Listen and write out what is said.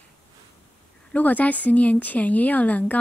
如果在10年前也有人告。